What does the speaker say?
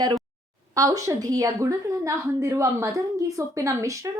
ಔಷಧೀಯ ಗುಣಗಳನ್ನು ಹೊಂದಿರುವ ಮದರಂಗಿ ಸೊಪ್ಪಿನ ಮಿಶ್ರಣ.